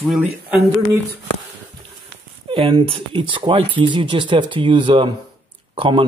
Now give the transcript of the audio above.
Really underneath, and it's quite easy. You just have to use a common